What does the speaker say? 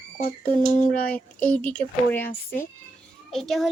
কত নোংরা এইদিকে পড়ে আছে। এটা হলো।